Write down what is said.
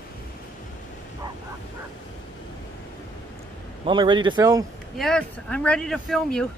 Mama, ready to film? Yes, I'm ready to film you.